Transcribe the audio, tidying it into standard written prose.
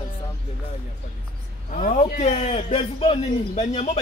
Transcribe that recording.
Ensemble là, il n'y a pas de souci. Ah, ok. Bellevue, bon nini banyama.